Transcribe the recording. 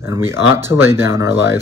And we ought to lay down our lives.